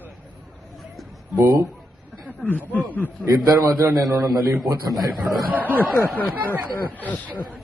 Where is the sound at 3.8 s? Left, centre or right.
Right.